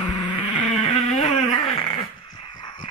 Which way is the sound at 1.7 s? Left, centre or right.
Left.